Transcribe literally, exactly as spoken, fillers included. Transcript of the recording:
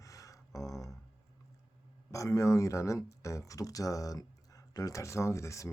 어, 만 명이라는 예, 구독자를 달성하게 됐습니다.